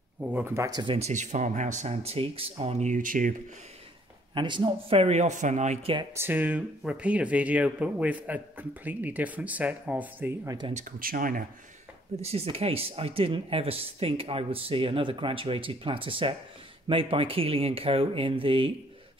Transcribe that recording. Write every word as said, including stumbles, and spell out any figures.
Well, welcome back to Vintage Farmhouse Antiques on YouTube. And it's not very often I get to repeat a video, but with a completely different set of the identical china. But this is the case. I didn't ever think I would see another graduated platter set made by Keeling and Co in the